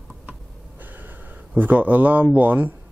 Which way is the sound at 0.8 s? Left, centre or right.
Right.